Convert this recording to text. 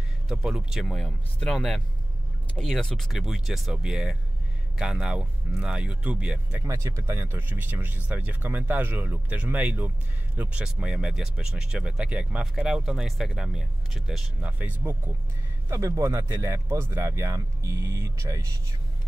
To polubcie moją stronę i zasubskrybujcie sobie kanał na YouTubie. Jak macie pytania, to oczywiście możecie zostawić je w komentarzu lub też mailu, lub przez moje media społecznościowe, takie jak Mavcar Auto na Instagramie, czy też na Facebooku. To by było na tyle. Pozdrawiam i cześć.